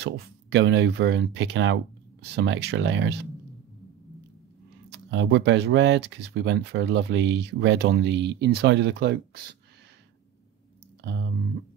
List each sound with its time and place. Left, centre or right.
0.0 s speech: right
4.8 s speech: right